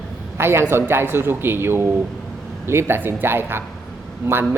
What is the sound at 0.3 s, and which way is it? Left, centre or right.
A woman's voice, right.